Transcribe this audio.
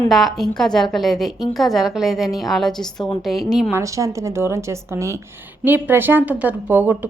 ఇంకా జరగలేదే, ఇంకా జరగలేదని ఆలోచిస్తూ ఉంటే నీ మనశ్శాంతిని దూరం చేసుకుని నీ ప్రశాంతతను పోగొట్టు.